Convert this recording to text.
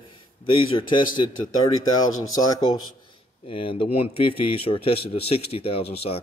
These are tested to 30,000 cycles, and the 150s are tested to 60,000 cycles.